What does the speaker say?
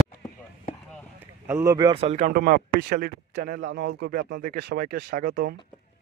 Hello viewers, welcome to my official YouTube channel Anwarul Kabir. আপনাদেরকে সবাইকে স্বাগতম।